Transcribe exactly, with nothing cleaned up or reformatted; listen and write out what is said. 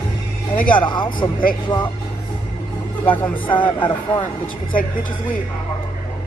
And they got an awesome backdrop, like on the side by the front, that you can take pictures with.